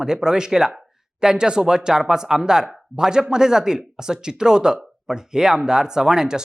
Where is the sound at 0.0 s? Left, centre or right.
Centre.